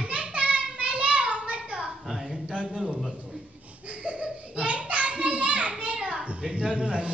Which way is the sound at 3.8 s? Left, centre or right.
Right.